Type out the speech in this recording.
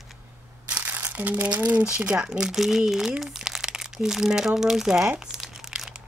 And then she got me these metal rosettes.